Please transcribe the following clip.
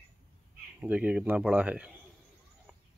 देखिए कितना बड़ा है।